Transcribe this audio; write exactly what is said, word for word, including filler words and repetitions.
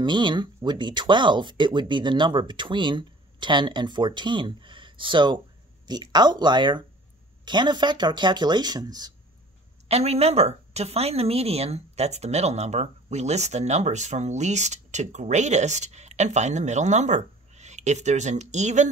Mean would be twelve. It would be the number between ten and fourteen. So the outlier can affect our calculations. And remember, to find the median, that's the middle number, we list the numbers from least to greatest and find the middle number. If there's an even